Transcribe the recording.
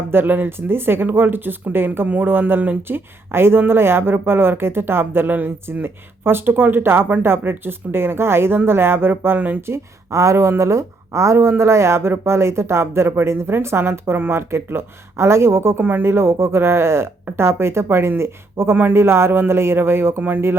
ధరలో నిలిచింది. Second quality చూసుకుంటే కనుక 300 నుంచి 550 రూపాయల వరకు అయితే టాప్ ధరలో నిలిచింది. First quality top and top rate చూసుకుంటే కనుక 550 రూపాయల నుంచి 600, 650 రూపాయలు అయితే టాప్ ధర పడింది ఫ్రెండ్స్ అనంతపురం మార్కెట్లో. అలాగే ఒక్కొక్క మండీలో ఒక్కొక్క టాప్ అయితే పడింది. ఒక మండీలో 620, ఒక మండీలో.